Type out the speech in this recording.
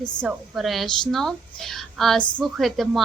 Обережно, слухайте.